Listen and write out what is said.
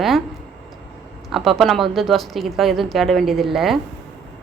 அப்பப்போ நம்ம வந்து தோசை தீக்கிறதுக்காக எதுவும் தேட வேண்டியதில்லை.